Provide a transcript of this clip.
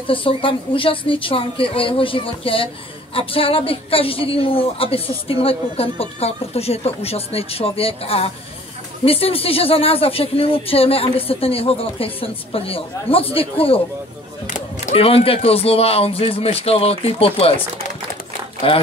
Jsou tam úžasné články o jeho životě a přála bych každému, aby se s tímhle klukem potkal, protože je to úžasný člověk a myslím si, že za nás, za všechny mu přejeme, aby se ten jeho velký sen splnil. Moc děkuju. Ivanka Kozlová a Ondřej Zmeškal, velký potlesk. A já